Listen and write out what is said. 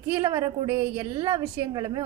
கீழே வரக்கூடிய எல்லா விஷயங்களுமே.